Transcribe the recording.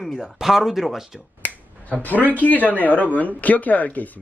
입니다. 바로 들어가시죠. 자, 불을 켜기 전에 여러분 기억해야 할 게 있습니다.